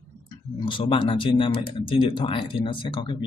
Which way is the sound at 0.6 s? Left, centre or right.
Centre.